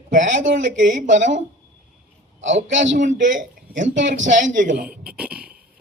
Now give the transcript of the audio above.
పేదోళ్ళకి మనం అవకాశం ఉంటే ఎంతవరకు సాయం చేయగలం?